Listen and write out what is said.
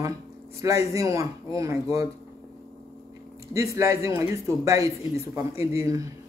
Slicing one. Oh my God. This slicing one, I used to buy it in the.